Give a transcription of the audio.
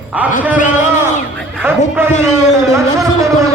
అక్షరాల 37 లక్షలు.